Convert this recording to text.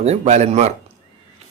ബാലന്മാർ.